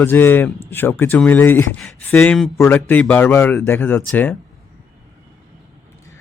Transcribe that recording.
যে সব কিছু মিলেই সেম প্রোডাক্টই বারবার দেখা যাচ্ছে।